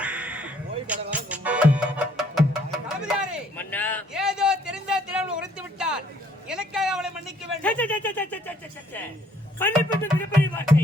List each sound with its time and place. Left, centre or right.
0.0 s music: centre
3.0 s a sound: centre
9.6 s speech: centre